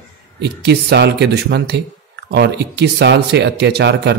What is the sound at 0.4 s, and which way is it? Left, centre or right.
Speech, right.